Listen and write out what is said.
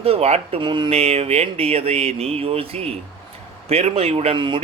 வாட்டு முன்னே வேண்டியதை நீ யோசி, பெருமையுடன்.